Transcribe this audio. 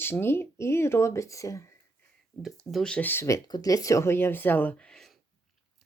І робиться дуже швидко. Для цього я взяла